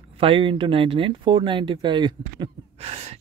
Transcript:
5 into 99 495.